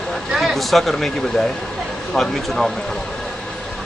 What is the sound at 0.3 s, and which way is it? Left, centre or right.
Speech, centre.